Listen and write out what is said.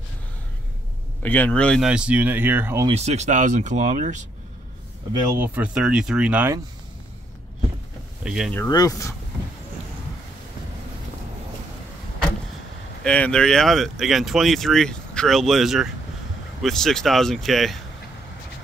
Again, really nice unit here, only 6,000 kilometers, available for $33,900. Again, your roof. And there you have it. Again, 23 Trailblazer with 6,000 K.